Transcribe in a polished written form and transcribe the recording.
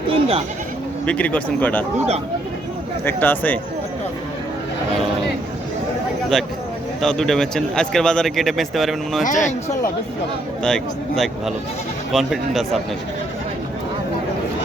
তিনটা। বিক্রি করছেন কয়টা? দুটা। একটা আছে। ও, যাক, তাও দুটো বেচছেন। আজকের বাজারে কেটে বেচতে পারবেন মনে হচ্ছে? হ্যাঁ, ইনশাল্লাহ বেশি যাবে। যাক যাক, ভালো কনফিডেন্ট আছে আপনার।